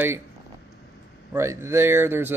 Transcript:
Right there, there's